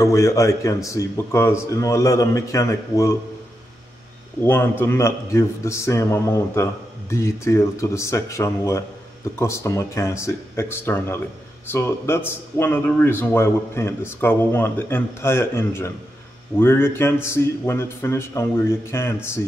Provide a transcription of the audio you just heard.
Where your eye can see, because you know a lot of mechanic will want to not give the same amount of detail to the section where the customer can see externally. So that's one of the reasons why we paint this, because we want the entire engine, where you can see when it finished and where you can't see.